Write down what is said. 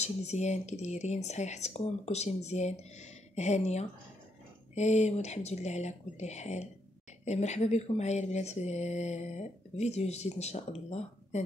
كلشي مزيان؟ كي دايرين؟ صحيحتكم؟ كلشي مزيان؟ هانيه؟ ايوا الحمد لله على كل حال. مرحبا بكم معايا البنات في فيديو جديد ان شاء الله.